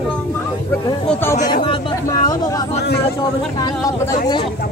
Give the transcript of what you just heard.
មកទៅគេមកបាត់មកមកបាត់មកចូលវិញបានបាត់ទៅ។